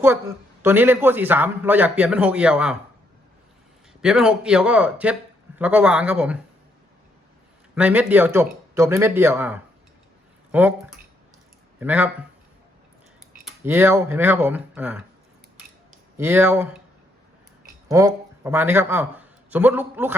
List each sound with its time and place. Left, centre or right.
0.6 s a man's voice: centre
4.0 s speech: centre
7.8 s a man's voice: centre
13.4 s a man's voice: centre
16.1 s a man's voice: centre
17.8 s speech: centre